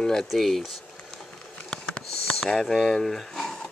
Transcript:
At these. 7.